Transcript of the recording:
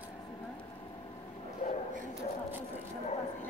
C'est vrai?